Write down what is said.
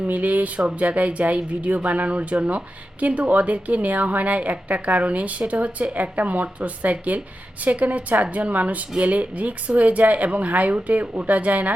মিলে সব জায়গায় যাই ভিডিও বানানোর জন্য, কিন্তু ওদেরকে নেওয়া হয় না একটা কারণে, সেটা হচ্ছে একটা মোটর সাইকেল, সেখানে চারজন মানুষ গেলে রিস্ক হয়ে যায় এবং হাইওয়েতে ওঠা যায় না।